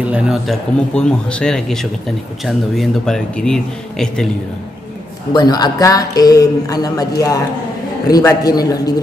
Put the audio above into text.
La nota, ¿cómo podemos hacer aquellos que están escuchando, viendo, para adquirir este libro? Bueno, acá Ana María Riva tiene los libros.